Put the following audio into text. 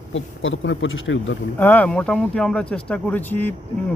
কতক্ষণের প্রচেষ্টায় উদ্ধার হলো? হ্যাঁ, মোটামুটি আমরা চেষ্টা করেছি।